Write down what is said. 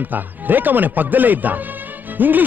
ಅಂತ ರೇಖಾ ಮನೆ ಪಕ್ಕದಲ್ಲೇ ಇದ್ದ. ಇಂಗ್ಲಿಷ್.